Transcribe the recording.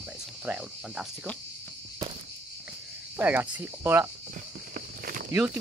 Preso 3 euro, fantastico. Poi ragazzi, ora gli ultimi.